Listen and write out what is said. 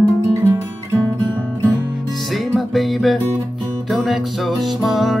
See my baby, don't act so smart.